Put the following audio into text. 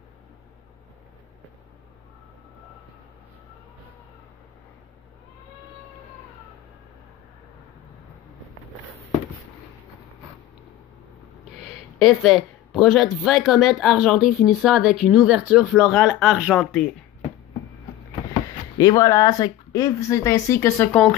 Effet. Projette 20 comètes argentées finissant avec une ouverture florale argentée. Et voilà, c'est ainsi que se conclut.